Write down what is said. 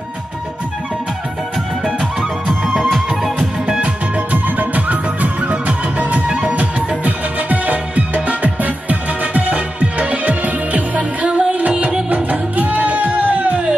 কি পান খাওয়াইলি রে বন্ধু, কি পান খাওয়াইলি।